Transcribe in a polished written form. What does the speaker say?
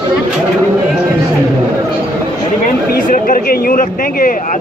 अरे ma'am piece रख करके यूं रखते हैं कि।